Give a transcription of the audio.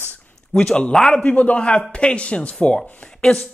which a lot of people don't have patience for. It's